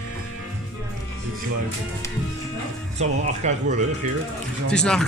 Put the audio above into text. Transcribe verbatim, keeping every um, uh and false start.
Dit is leuk. Het zal wel een achtkaart worden, hè, Geert? Het is een.